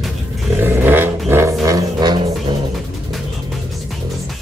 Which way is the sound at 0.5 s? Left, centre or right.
Centre.